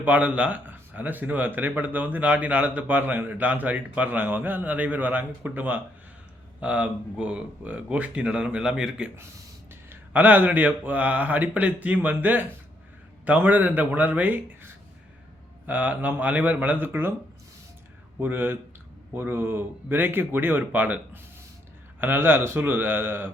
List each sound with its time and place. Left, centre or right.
0.0 s speech: right
9.9 s speech: right
18.2 s speech: right